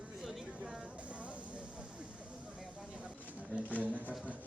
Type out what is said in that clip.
เรียนเชิญนะครับท่าน